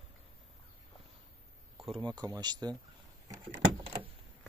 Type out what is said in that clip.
Korumak amaçlı.